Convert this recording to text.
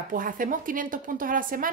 Pues hacemos 500 puntos a la semana.